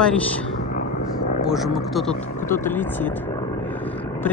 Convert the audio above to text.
Товарищ. Боже мой, кто тут, кто-то летит.